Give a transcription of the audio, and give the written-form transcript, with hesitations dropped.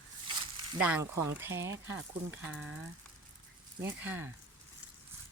ด่างของแท้ค่ะคุณคะ เนี่ยค่ะ